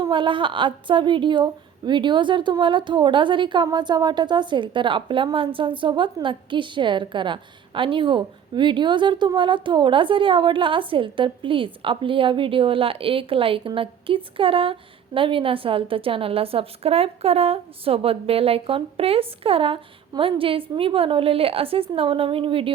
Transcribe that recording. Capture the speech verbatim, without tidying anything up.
तुम्हाला हा आजचा व्हिडिओ व्हिडिओ जर तुम्हाला थोडा जरी कामाचा वाटत असेल तर आपल्या माणसांसोबत नक्कीच शेअर करा. आणि हो, व्हिडिओ जर तुम्हाला थोडा जरी आवडला असेल तर प्लीज आपली या व्हिडिओला एक लाईक नक्कीच करा. नवीन असाल तर चॅनलला सबस्क्राईब करा, सोबत bell icon press करा, म्हणजेच मी बनवलेले असेच नवनवीन व्हिडिओ.